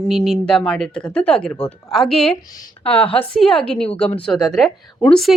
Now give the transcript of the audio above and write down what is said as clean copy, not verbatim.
ಮಾಡಿರ್ತಕ್ಕಂಥದ್ದಾಗಿರ್ಬೋದು. ಹಾಗೆಯೇ ಹಸಿಯಾಗಿ ನೀವು ಗಮನಿಸೋದಾದರೆ ಹುಣಸೆ.